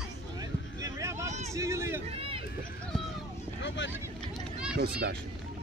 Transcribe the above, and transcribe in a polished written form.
See you, Liam. Go, Sebastian.